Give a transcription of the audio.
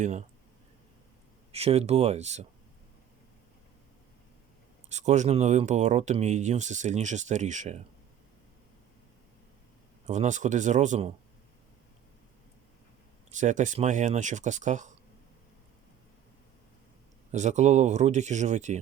Що відбувається? З кожним новим поворотом її дім все сильніше старішає. Вона сходить з розуму? Це якась магія, наче в казках? Закололо в грудях і животі.